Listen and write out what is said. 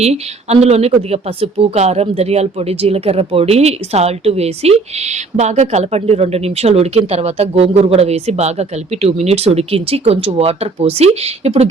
అందులోనే కొద్దిగా పసుపు, కారం, ధనియాల పొడి, జీలకర్ర పొడి, సాల్ట్ వేసి బాగా కలపండి. 2 నిమిషాలు ఉడికిన తర్వాత గోంగూర కూడా వేసి బాగా కలిపి 2 మినిట్స్ ఉడికించి కొంచెం వాటర్ పోసి ఇప్పుడు.